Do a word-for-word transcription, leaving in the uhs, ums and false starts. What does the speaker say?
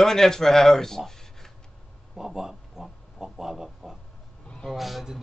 Doing this for hours. Oh wow, that did.